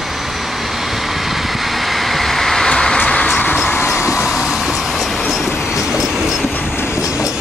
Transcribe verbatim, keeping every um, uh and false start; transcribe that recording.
(no speech)